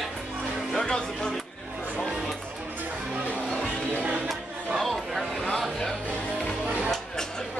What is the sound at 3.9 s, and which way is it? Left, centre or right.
Music, right.